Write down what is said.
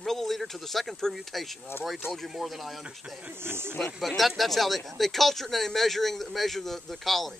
Milliliter to the second permutation. I've already told you more than I understand. But that's how they culture it and they measure the colony.